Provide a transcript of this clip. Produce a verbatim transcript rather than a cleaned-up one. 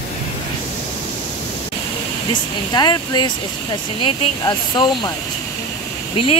This entire place is fascinating us so much. Believe.